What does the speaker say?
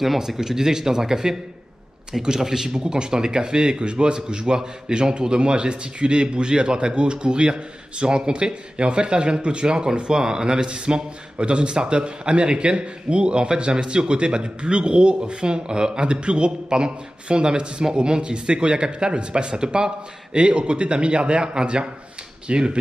Finalement, c'est que je te disais que j'étais dans un café et que je réfléchis beaucoup quand je suis dans des cafés et que je bosse et que je vois les gens autour de moi gesticuler, bouger à droite à gauche, courir, se rencontrer. Et en fait, là, je viens de clôturer encore une fois un investissement dans une start-up américaine où en fait, j'investis aux côtés du plus gros fonds, un des plus gros, pardon, fonds d'investissement au monde qui est Sequoia Capital. Je ne sais pas si ça te parle. Et aux côtés d'un milliardaire indien qui est le